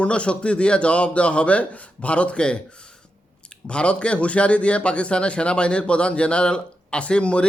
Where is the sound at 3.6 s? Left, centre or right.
Left.